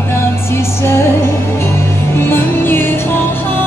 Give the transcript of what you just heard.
淡似水，問如何？